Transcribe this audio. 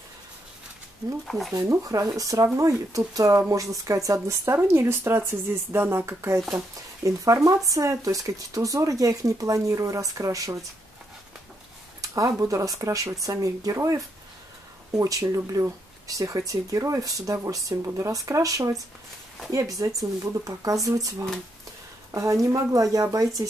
Ну, не знаю, ну, все равно тут, можно сказать, односторонняя иллюстрация. Здесь дана какая-то информация, то есть какие-то узоры, я их не планирую раскрашивать, а буду раскрашивать самих героев. Очень люблю всех этих героев, с удовольствием буду раскрашивать и обязательно буду показывать вам. Не могла я обойтись.